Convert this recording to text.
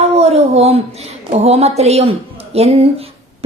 ஒரு ஹோமத்திலையும்.